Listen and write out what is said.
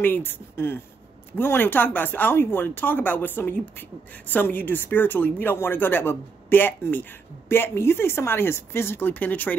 Mean, we don't even talk about, I don't even want to talk about what some of you do spiritually. We don't want to go that, but bet me, you think somebody has physically penetrated